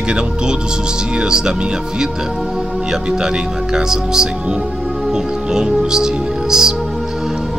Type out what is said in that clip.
Seguirão todos os dias da minha vida e habitarei na casa do Senhor por longos dias.